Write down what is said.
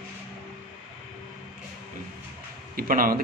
இப்போ நான் வந்து